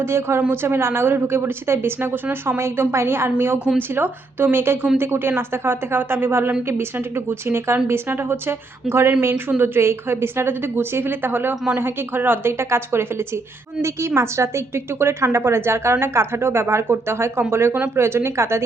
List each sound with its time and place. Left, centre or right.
0.0 s a woman's voice: right
2.6 s a woman's voice: right